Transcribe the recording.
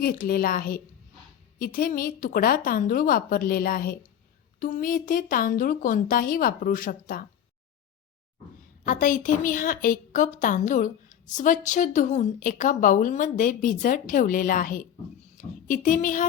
घेतलेला आहे. इथे मी तुकडा तांदूळ वापरलेला आहे. तुम्ही इथे तांदूळ कोणताही वापरू शकता. आता इथे मी हा 1 कप तांदूळ स्वच्छ धुवून एका बाउलमध्ये भिजत ठेवलेला आहे. इथे मी हा